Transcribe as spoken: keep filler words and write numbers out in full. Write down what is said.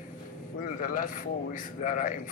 Within the last four weeks, there are.